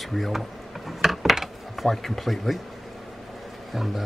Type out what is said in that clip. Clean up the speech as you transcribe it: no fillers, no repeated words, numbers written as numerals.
Reel apart completely. And